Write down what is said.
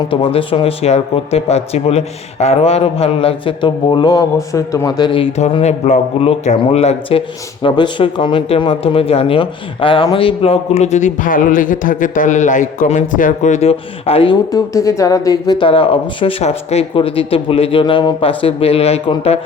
তোমাদের সঙ্গে শেয়ার করতে পারছি বলে আরও আরও ভালো লাগছে। তো বলো অবশ্যই তোমাদের এই ধরনের ব্লগগুলো কেমন লাগছে, অবশ্যই কমেন্টের মাধ্যমে জানিও। আর আমার এই ব্লগগুলো যদি ভালো লেগে থাকে তাহলে like, comment, share করে দিও। আর ইউটিউব থেকে যারা দেখবে তারা অবশ্যই সাবস্ক্রাইব করে দিতে ভুলে যেও না এবং পাশের বেল আইকনটা।